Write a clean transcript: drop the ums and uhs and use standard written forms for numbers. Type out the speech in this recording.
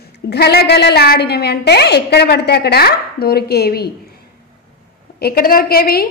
గలగలలాడినవి అంటే ఎక్కడ పడితే అక్కడ దొరికేవి. ఎక్కడ దొరికేవి?